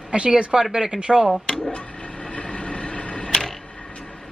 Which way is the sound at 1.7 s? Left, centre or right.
Left.